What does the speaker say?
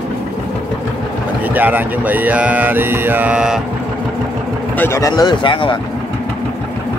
Mình với cha đang chuẩn bị đi tới chỗ đánh lưới hồi sáng các bạn.